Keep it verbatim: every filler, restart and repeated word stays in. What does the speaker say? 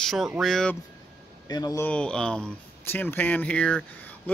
Short rib in a little um, tin pan here.